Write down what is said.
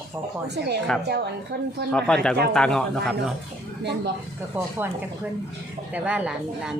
ขอพร แสดงว่าเจ้าอันเพิ่น ขอพรจากหลวงตาเงาะเนาะครับเนาะ แม่นบอก ก็ขอพรจากเพิ่นแต่ว่าหลานหลาน